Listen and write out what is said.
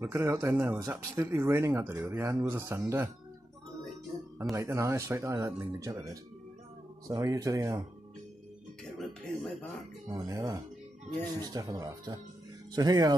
Look at it out there now. It's absolutely raining out there earlier and with the thunder. And lightning eyes, right eye, that made me jump a bit. So how are you today now? Getting a pain in my back. Oh, never. Yeah. Some stuff on the after. So here are.